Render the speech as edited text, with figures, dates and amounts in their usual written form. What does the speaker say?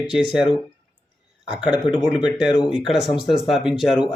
చేశారు, అక్కడ పెట్టుబడులు పెట్టారు, ఇక్కడ సంస్థలు స్థాపించారు.